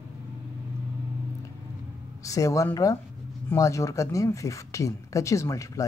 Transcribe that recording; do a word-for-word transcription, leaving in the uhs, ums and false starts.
هفت را ما جور کردیم پانزده که چیز multiply.